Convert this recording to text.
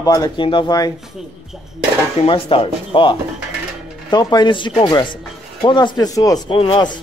Trabalho aqui ainda vai um pouquinho mais tarde. Ó, então para início de conversa. Quando as pessoas, quando nós